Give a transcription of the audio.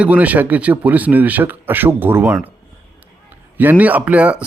गुन्हे शाखेचे पोलीस निरीक्षक अशोक घोरबांड यांनी आपल्या.